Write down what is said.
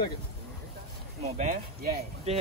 Come on, man. Yeah.